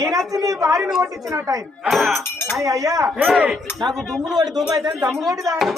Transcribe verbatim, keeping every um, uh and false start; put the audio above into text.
నేనొచ్చి నీ భార్యను కొట్టించినట్టు అయింది. కానీ అయ్యా, నాకు దుమ్ములు కొట్టి దుమ్ము అయితే దమ్ములు కొట్టి.